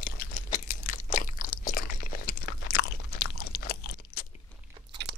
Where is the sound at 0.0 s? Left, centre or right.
Left.